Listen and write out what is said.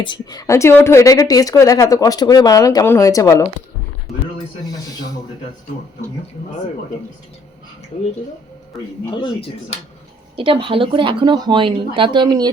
বলছি ওঠো, এটা একটু টেস্ট করে দেখা, তো কষ্ট করে বানালাম, কেমন হয়েছে বলো। Literally sending message on over to death's door, don't you? You need to see এটা ভালো করে এখনো হয়নি, তাতেও আমি নিয়ে।